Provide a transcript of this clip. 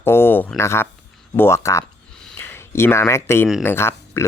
โกนะครับ บวกกับ อีมาแมกตินนะครับหรือ